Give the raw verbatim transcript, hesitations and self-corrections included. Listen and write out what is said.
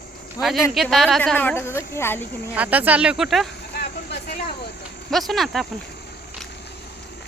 अजिंक्य तारा झालं. त्यांना वाटत होतं की आली की नाही. आता चाललोय कुठं? आपण बसायला हवं होतं. बसू ना आता आपण.